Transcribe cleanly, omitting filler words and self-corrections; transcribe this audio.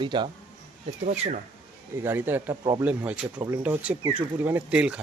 গাড়িটা দেখতে পাচ্ছ না, এই গাড়িতে একটা প্রবলেম হয়েছে। প্রবলেমটা হচ্ছে প্রচুর পরিমাণে তেল খায়।